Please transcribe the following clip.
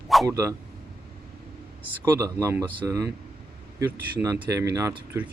Burada Skoda lambasının yurt dışından temini artık Türkiye.